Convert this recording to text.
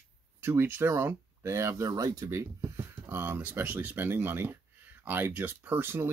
To each their own. They have their right to be, especially spending money. I just personally